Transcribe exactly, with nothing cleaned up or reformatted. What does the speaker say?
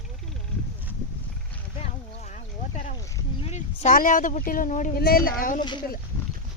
ಸಾಲ ಯಾವ್ದು ಬಿಟ್ಟಿಲ್ಲ ನೋಡಿ. ಇಲ್ಲ ಇಲ್ಲ, ಯಾವನು ಬಿಟ್ಟಿಲ್ಲ.